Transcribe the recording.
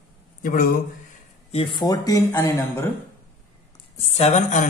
ఇప్పుడు ఈ 14 అనే నెంబరు 7 అనే